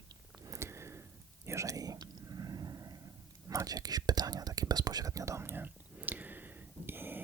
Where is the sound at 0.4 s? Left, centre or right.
Right.